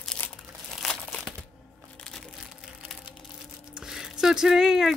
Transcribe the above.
So today I